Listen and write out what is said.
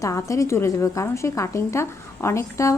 তাড়াতাড়ি চলে যাবে, কারণ সেই কাটিংটা অনেকটা।